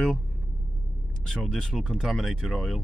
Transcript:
So this will contaminate your oil.